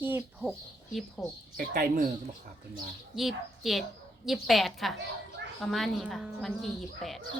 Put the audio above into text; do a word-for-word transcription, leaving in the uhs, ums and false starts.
ยี่สิบหก ยี่สิบหก ใกล้ๆมือก็บอกครับเป็นว่า ยี่สิบเจ็ดยี่สิบแปดค่ะ ประมาณนี้ค่ะ วันที่ยี่สิบแปด